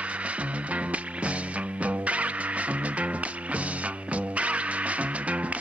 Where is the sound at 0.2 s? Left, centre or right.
Right.